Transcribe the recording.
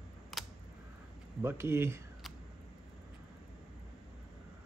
Bucky.